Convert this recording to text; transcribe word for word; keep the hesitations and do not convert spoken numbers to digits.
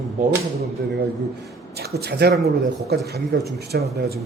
멀어서 그런데 내가 이거 자꾸 자잘한 걸로 내가 거기까지 가기가 좀 귀찮아서 내가 지금.